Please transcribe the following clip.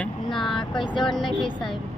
ના, કઈ જવાનું નથી સાહેબ.